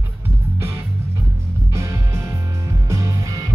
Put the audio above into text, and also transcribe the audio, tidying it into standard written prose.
(no speech)